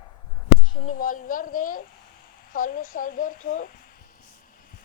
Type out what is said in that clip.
Şimdi Valverde, Carlos Alberto.